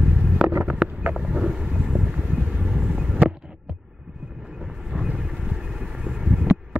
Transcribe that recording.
(no speech)